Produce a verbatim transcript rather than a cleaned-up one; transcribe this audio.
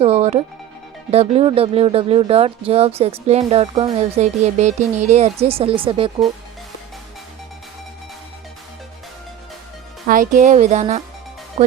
W W W dot jobs explain dot com ವೆಬ್ಸೈಟ್ಗೆ ಭೇಟಿ ನೀಡಿ ಅರ್ಜಿ ಸಲ್ಲಿಸಬೇಕು. ಆಯ್ಕೆಯ ವಿಧಾನ.